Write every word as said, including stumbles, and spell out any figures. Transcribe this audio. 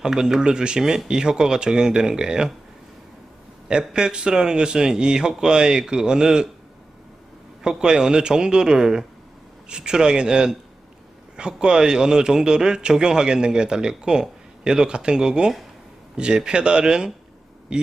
한번 눌러주시면 이 효과가 적용되는 거예요. 에프엑스라는 것은 이 효과의 그 어느 효과의 어느 정도를 수출하게 에, 효과의 어느 정도를 적용하겠는 거에 달렸고, 얘도 같은 거고, 이제 페달은.